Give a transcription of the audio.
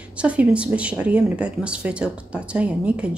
صافي بالنسبة للشعريه من بعد ما صفيتها وقطعتها يعني.